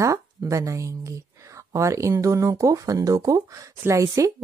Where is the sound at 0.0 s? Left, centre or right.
Right.